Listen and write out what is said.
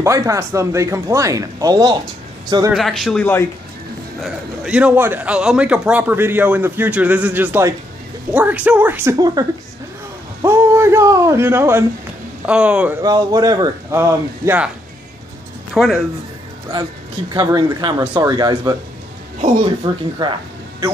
Bypass them, they complain a lot. So there's actually like, you know what? I'll make a proper video in the future. This is just like, works, it works, it works. Oh my God, you know, and oh, well, whatever. Yeah. I keep covering the camera, sorry guys, but holy freaking crap. It